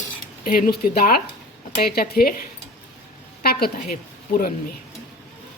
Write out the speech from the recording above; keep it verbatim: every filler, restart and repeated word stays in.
हे नुसती डाळ. आता याच्यात हे टाकत आहे पुरण मी.